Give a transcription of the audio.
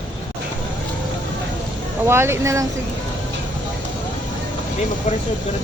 Kawali na lang sige. Hindi, magpa-reserve ka.